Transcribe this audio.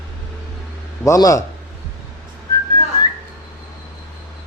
வாமா.